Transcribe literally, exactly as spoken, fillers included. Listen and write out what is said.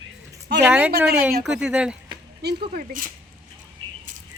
Janet ನೋಡಿ ಹೆಂಗ್ ಕೂತಿದ್ದಾಳೆ. ನಿಂತ್ಕೋ.